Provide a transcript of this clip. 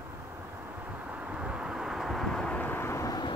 (no speech)